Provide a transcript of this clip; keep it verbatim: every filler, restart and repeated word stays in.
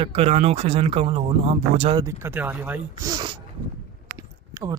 चक्कर आना, ऑक्सीजन कम होना, बहुत ज़्यादा दिक्कतें आ रही है भाई। और।